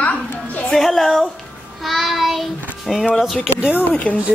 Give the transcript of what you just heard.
Say hello. Hi. And you know what else we can do? We can do.